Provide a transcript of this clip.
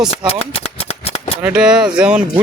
Sound, কারণ এটা যেমন।